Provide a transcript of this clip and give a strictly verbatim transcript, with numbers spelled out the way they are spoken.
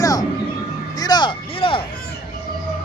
Tira, tira.